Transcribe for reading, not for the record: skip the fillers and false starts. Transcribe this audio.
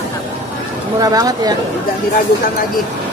Murah banget ya. Tidak diragukan lagi.